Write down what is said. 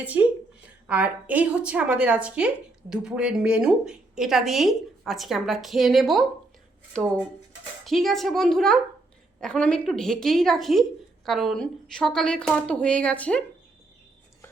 আর এই হচ্ছে আমাদের আজকে দুপুরের মেনু, এটা দিয়েই আজকে আমরা খেয়ে নেব। তো ঠিক আছে বন্ধুরা, এখন আমি একটু ঢেকেই রাখি, কারণ সকালের খাওয়া তো হয়ে গেছে।